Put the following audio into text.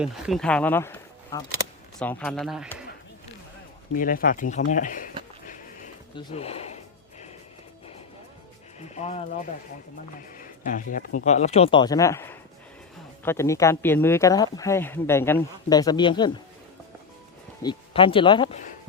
ครึ่งทางแล้วเนาะ ครับ 2,000แล้วนะ มีอะไรฝากถึงเขาไหมฮะ สู้ๆอ๋อเราแบกของจากมันมา โอเคครับผมก็รับช่วงต่อใช่ไหมฮะก็จะมีการเปลี่ยนมือกันนะครับ ให้แบ่งกันแบ่งเสบียงขึ้น อีก1,700ครับ